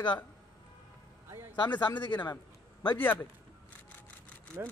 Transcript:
सामने सामने देखिए ना मैम, महीप जी यहाँ पे।